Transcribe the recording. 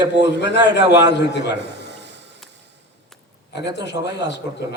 পৌঁছবে না, এটা ওয়াজ হইতে পারে না। আগে তো সবাই ওয়াজ করতো না।